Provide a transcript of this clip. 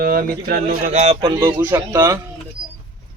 मित्रांनो, बघा, आपण बघू शकता.